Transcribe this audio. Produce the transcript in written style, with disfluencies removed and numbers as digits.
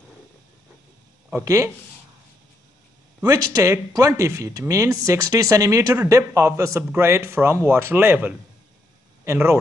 Okay, which take 20 feet, means 60 centimeter depth of a subgrade from water level in road.